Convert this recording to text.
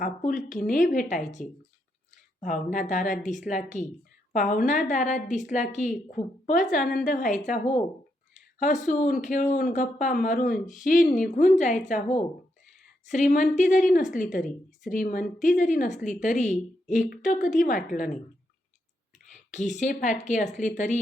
आपुलकीने भेटायचे. पाहुणा दारात दिसला की, पाहुणा दारात दिसला की खूपच आनंद व्हायचा हो. हसून खेळून गप्पा मारून शीण निघून जायचा हो. श्रीमंती जरी नसली तरी, श्रीमंती जरी नसली तरी एकटं कधी वाटलं नाही. खिसे फाटके असले तरी.